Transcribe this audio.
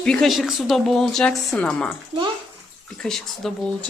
Bir kaşık suda boğulacaksın ama. Ne? Bir kaşık suda boğulacaksın.